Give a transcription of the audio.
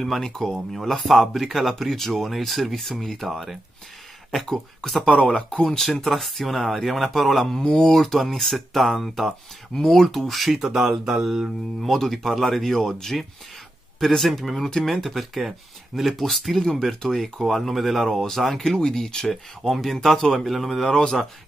Manicomio, la fabbrica, la prigione, il servizio militare. Ecco, questa parola concentrazionaria è una parola molto anni 70, molto uscita dal modo di parlare di oggi. Per esempio mi è venuto in mente perché nelle postille di Umberto Eco al Nome della Rosa, anche lui dice: ho ambientato il Nome della Rosa.